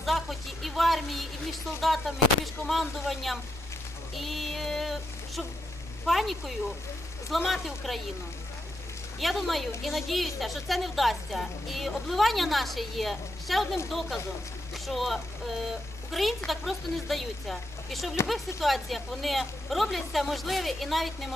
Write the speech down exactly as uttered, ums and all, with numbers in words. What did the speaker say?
Заході і в армії, і між солдатами, і між командуванням, і е, щоб панікою зламати Україну. Я думаю і надіюся, що це не вдасться. І обливання наше є ще одним доказом, що е, українці так просто не здаються. І що в будь-яких ситуаціях вони роблять все можливе і навіть неможливе.